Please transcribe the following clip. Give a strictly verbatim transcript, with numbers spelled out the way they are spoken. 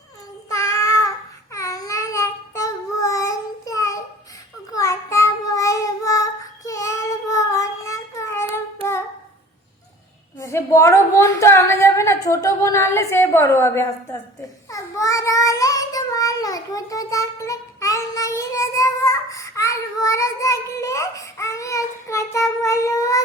তাও আমার একটা বোন চাই, কথা বলবো, খেলবো, অন্য করবো। সে বড় বোন তো আনা যাবে না, ছোট বোন আনলে সে বড় হবে আস্তে আস্তে। বড় হলেই তো ভালো, ছোট থাকলে খেলনা কিনে দেবো, আর বড় থাকলে আমি কথা বলবো।